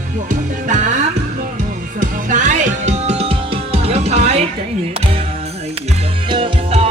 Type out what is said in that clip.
สาม ซ้าย ยกถอย หนึ่งสอ